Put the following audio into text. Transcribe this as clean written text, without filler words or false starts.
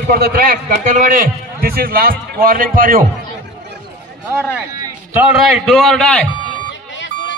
ಕೊಡ್ತೈತ್ರೆ Kankanwadi. This is last warning for you. Third raid, do or die.